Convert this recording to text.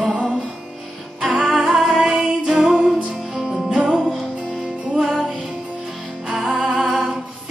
I don't know why I.